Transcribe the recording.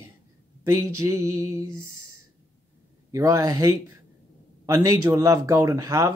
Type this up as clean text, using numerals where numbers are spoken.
Bee Gees, Uriah Heep, I Need Your Love, Golden Harvest.